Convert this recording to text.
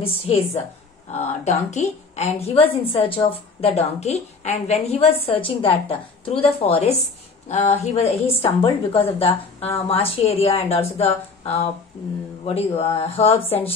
Missed his donkey, and he was in search of the donkey. And when he was searching that through the forest, he stumbled because of the marshy area and also the herbs and.